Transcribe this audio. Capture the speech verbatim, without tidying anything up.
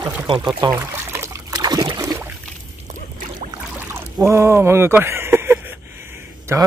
Nó còn to to. Wow, mọi người coi. Trời.